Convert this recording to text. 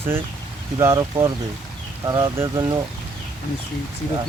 কিংবা আরও করবে, তাদের জন্য।